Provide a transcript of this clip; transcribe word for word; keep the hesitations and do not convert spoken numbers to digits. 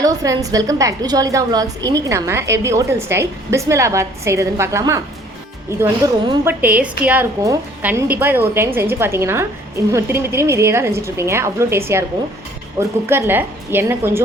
Hello friends, welcome back to Jolly தான் vlogs. இன்றைக்கி நம்ம எப்படி ஹோட்டல் ஸ்டைல் பிஸ்மில்லாபாத் செய்கிறதுன்னு பார்க்கலாமா? இது வந்து ரொம்ப டேஸ்டியாக இருக்கும். கண்டிப்பாக இதை ஒரு டைம் செஞ்சு பார்த்தீங்கன்னா இன்னும் திரும்பி திரும்பி இதே தான் செஞ்சுட்ருப்பீங்க, அவ்வளோ டேஸ்டியாக இருக்கும். ஒரு குக்கரில் எண்ணெய் கொஞ்சம்.